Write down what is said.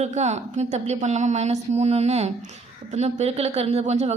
இருக்கா? அப்படின்னு அப்ளை பண்ணலாமா? மைனஸ் மூணுன்னு. அப்போ தான் பெருக்கலுக்கு இருந்தது கொஞ்சம்.